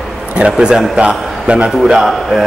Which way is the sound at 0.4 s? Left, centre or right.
Centre.